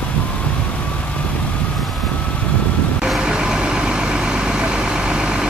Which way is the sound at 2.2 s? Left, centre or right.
Left.